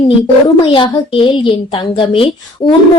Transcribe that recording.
நீ பொறுமையாக கேள் என் தங்கமே.